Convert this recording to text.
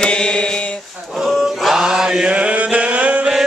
Waaien de.